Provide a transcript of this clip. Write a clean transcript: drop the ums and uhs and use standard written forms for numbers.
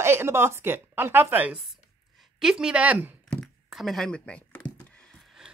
8 in the basket. I'll have those. Give me them. Coming home with me.